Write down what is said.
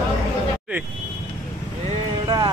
ଏଇଟା।